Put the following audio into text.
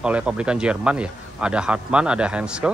Oleh pabrikan Jerman ya. Ada Hartmann, ada Henschel,